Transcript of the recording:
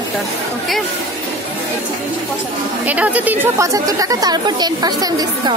ওকে, এটা হচ্ছে 375 টাকা, তারপর 10% ডিসকাউন্ট।